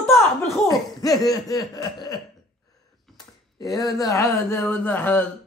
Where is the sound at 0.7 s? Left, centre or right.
Centre.